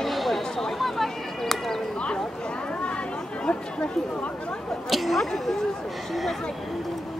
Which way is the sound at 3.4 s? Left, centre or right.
Left.